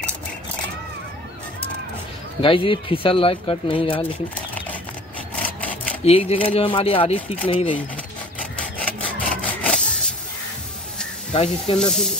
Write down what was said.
Guys ये फिसल रहा है, कट नहीं रहा, लेकिन एक जगह जो हमारी आरी टिक नहीं रही है। गाइस इसके अंदर से।